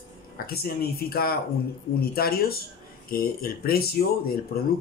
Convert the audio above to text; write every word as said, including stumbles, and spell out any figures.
¿A qué significa un, unitarios? Que el precio del producto.